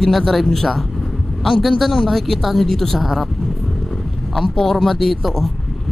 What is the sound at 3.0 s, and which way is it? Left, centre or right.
Speech, centre.